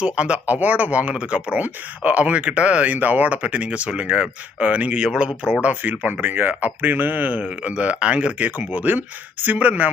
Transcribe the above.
So அந்த அவார்டை வாங்கினதுக்கு அப்புறம் அவங்க கிட்ட இந்த அவார்டை பற்றி நீங்கள் சொல்லுங்க, நீங்கள் எவ்வளவு ப்ரௌடாக ஃபீல் பண்ணுறீங்க அப்படின்னு அந்த ஆங்கர் கேட்கும்போது சிம்ரன் மேம்.